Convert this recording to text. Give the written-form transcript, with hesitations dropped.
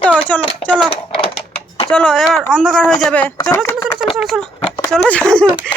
তো চলো চলো চলো, এবার অন্ধকার হয়ে যাবে। চলো চলো চলো চলো চলো চলো চলো চলো।